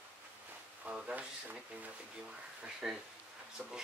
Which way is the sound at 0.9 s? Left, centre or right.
Centre.